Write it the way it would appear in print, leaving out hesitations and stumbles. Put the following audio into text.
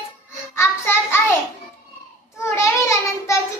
आपसात आहे. थोड्या वेळानंतर.